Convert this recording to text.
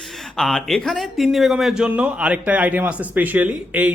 আর এখানে তিন্নি বেগমের জন্য আরেকটা আইটেম আছে স্পেশালি, এই।